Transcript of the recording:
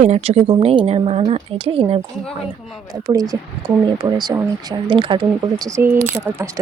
এনার চোখে ঘুম নেই, এনার মা না এলে এনার ঘুম হয় না। তারপরে এই যে ঘুমিয়ে পড়েছে, অনেক সারাদিন খাটুনি করেছে, সেই সকাল 5টা।